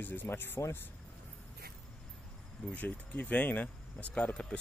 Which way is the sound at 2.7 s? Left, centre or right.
Centre.